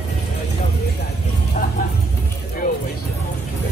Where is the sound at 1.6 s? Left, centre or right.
Left.